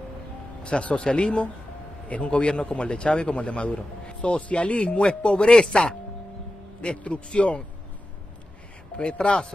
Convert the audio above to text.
O sea, socialismo es un gobierno como el de Chávez, como el de Maduro. Socialismo es pobreza, destrucción, retraso.